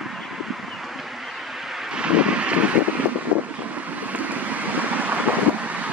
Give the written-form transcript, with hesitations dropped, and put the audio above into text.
(no speech)